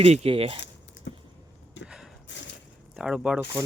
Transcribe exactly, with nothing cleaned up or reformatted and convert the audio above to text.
કે તાળું બાળું ખોલી.